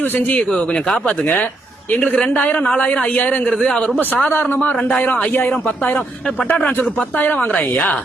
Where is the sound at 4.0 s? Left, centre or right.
Left.